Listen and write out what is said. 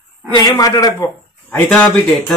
ఏం మాట్లాడకపో. అయితే బిడ్డ ఎట్లా?